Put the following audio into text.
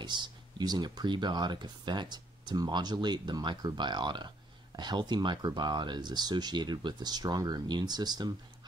Using a prebiotic effect to modulate the microbiota. A healthy microbiota is associated with a stronger immune system,